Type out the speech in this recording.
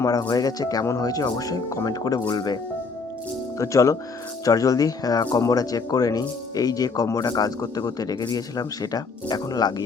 মারা হয়ে গেছে, কেমন হয়েছে অবশ্যই কমেন্ট করে বলবে। তো চলো চটজলদি কম্বোটা চেক করে নিই। এই যে কম্বোটা কাজ করতে করতে রেখে দিয়েছিলাম সেটা এখন লাগিয়ে।